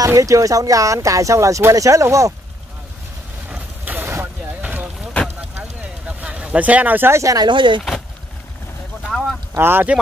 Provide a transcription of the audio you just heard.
Anh nghỉ trưa xong anh ra anh cài xong là quay lại xế luôn phải không? Là xe nào xế xe này luôn hả gì? À, chiếc.